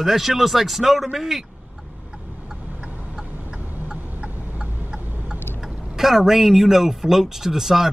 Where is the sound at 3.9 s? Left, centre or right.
Right.